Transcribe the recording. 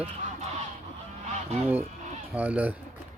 Ama o hala.